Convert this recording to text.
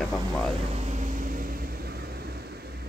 Einfach mal.